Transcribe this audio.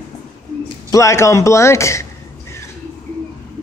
Black on black.